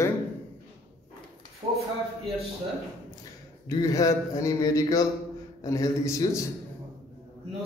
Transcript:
4-5 years, sir. Do you have any medical and health issues? No.